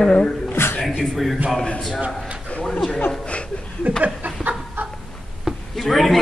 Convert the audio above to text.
Thank you for your comments. Yeah, go to jail. Is there anyone